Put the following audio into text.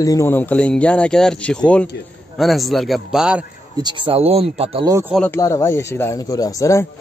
Linoleum qilingan akalar, чехол. Mana sizlarga bar, ichki salon, потолок holatlari va eshiklarini ko'ryapsizlar.